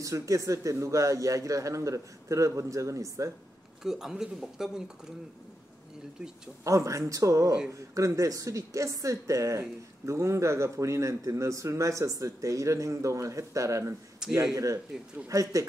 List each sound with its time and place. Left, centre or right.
0.0 s speech: right
3.8 s speech: centre
6.6 s speech: right